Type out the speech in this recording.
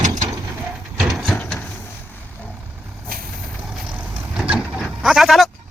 చాలు చాలు.